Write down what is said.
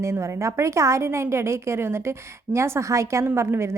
എന്ന് പറയുന്നത്. അപ്പോഴേക്കും ആര്യൻ അതിന്റെ ഇടയിൽ കയറി വന്നിട്ട് ഞാൻ സഹായിക്കാമെന്നും പറഞ്ഞ് വരുന്നത്.